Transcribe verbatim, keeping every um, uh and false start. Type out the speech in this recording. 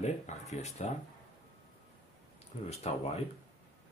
Aquí está. Creo que está guay.